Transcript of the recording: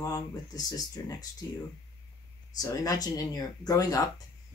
Along with the sister next to you. So imagine in your growing up,